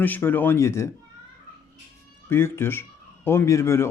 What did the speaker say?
13 bölü 17 büyüktür 11 bölü